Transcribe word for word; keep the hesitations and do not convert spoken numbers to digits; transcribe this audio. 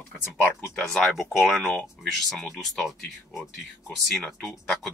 Kad sam par puta zajebo koleno, više sam odustao od tih, od tih kosina tu, tako.